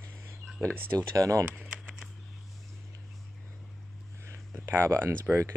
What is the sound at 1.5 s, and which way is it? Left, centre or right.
Typing, centre.